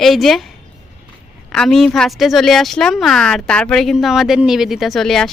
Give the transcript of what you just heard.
এই যে আমি ফার্স্টে চলে আসলাম, আর তারপরে কিন্তু আমাদের নিবেদিতা চলে।